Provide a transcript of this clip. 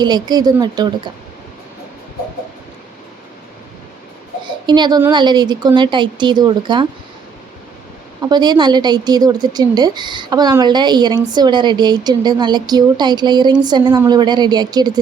ലേക്ക് ഇതൊന്ന് ഇട്ട് കൊടുക്കാം. ഇനി അതൊന്ന് നല്ല രീതിക്കൊന്ന് ടൈറ്റ് ചെയ്ത് കൊടുക്കാം. അപ്പോൾ ഇത് നല്ല ടൈറ്റ് ചെയ്ത് കൊടുത്തിട്ടുണ്ട്. അപ്പോൾ നമ്മളുടെ ഇയറിങ്സ് ഇവിടെ റെഡി ആയിട്ടുണ്ട്. നല്ല ക്യൂട്ടായിട്ടുള്ള ഇയറിങ്സ് തന്നെ നമ്മളിവിടെ റെഡിയാക്കി എടുത്തിട്ടുണ്ട്.